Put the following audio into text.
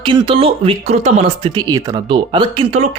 ಅದಕ್ಕಿಂತಲೂ ವಿಕೃತ ಮನಸ್ಥಿತಿ ಈತನದ್ದು, ಅದಕ್ಕಿಂತಲೂ.